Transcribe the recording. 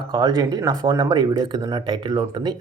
Call చేయండి. నా phone number ఈ వీడియో కింద ఉన్న టైటిల్లో ఉంటుంది.